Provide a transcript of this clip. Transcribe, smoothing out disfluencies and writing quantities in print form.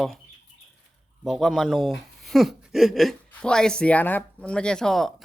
บอกว่ามโน ท่อไอเสียนะครับ มันไม่ใช่ท่อ